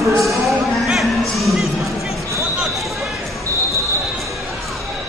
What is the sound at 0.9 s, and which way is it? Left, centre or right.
Music, centre.